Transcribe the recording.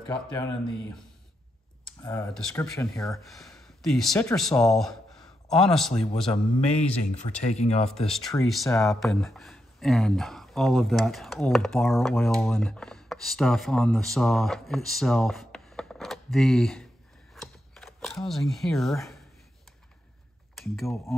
Got down in the description here. The Citrosol honestly was amazing for taking off this tree sap and all of that old bar oil and stuff on the saw itself. The housing here can go